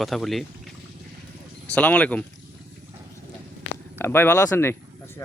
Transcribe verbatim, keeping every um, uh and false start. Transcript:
কথা বলি। সালাম আলাইকুম ভাই, ভালো আছেন নি?